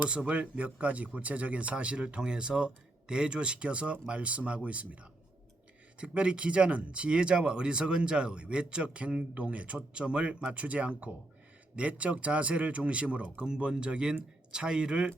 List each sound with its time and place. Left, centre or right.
0.0 s speech: right
6.0 s speech: right